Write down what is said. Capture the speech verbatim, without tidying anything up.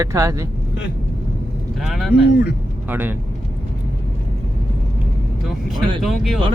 બેઠા છે. રાણા ના. હડેલ. તું તું કેવો?